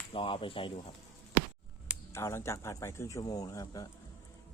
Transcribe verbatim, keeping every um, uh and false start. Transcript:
ลองเอาไปใช้ดูครับ เอาหลังจากผ่านไปครึ่งชั่วโมงนะครับก็